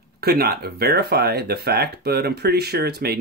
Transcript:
Could not verify the fact, but I'm pretty sure it's made